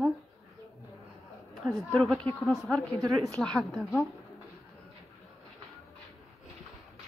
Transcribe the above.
هاد الدروبه كيكونوا صغار كيديروا الإصلاحات دابا.